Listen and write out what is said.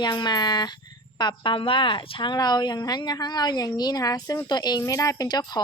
ยังมาปรับปรำว่าช้างเราอย่างนั้นช้างเราอย่างนี้นะคะ ซึ่งตัวเองไม่ได้เป็นเจ้าของ